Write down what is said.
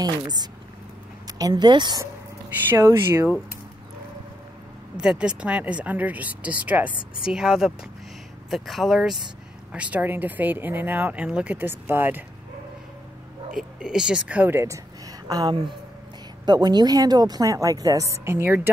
And this shows you that this plant is under distress. See how the colors are starting to fade in and out? And look at this bud. It's just coated. But when you handle a plant like this and you're done,